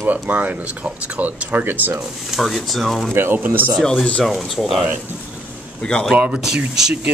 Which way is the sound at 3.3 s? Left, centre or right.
Right.